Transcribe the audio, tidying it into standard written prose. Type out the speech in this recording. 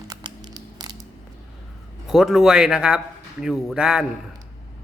โค้ดรวยนะครับ อยู่ด้าน